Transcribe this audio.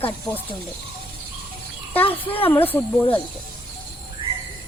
Cut പോസ്റ്റുണ്ട്. ടർഫിൽ നമ്മൾ football കളിക്കും.